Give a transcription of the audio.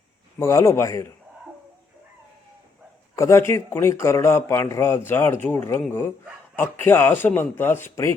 मग आलो बाहेर. कदाचित कुणी करडा पांढरा जाडजूड रंग अख्ख्या आसमंतात स्प्रे.